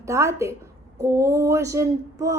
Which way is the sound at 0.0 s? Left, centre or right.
Centre.